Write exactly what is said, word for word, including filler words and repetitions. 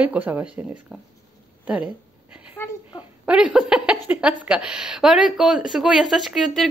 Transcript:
い子探してるんですか？誰？悪い子。悪い子探してますか？悪い子、すごい優しく言ってる。